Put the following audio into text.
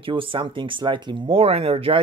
You something slightly more energizing.